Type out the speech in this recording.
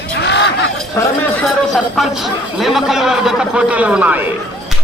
పరమేశ్వరు సర్పంచ్ నేమకల్ వారి జత పోటీలో ఉన్నాయి.